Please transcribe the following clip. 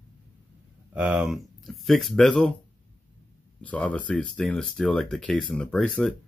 Fixed bezel. So obviously it's stainless steel like the case and the bracelet.